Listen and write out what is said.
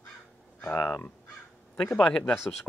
Think about hitting that subscribe.